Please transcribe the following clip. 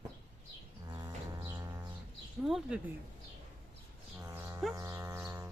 Ne oldu bebeğim? Hı?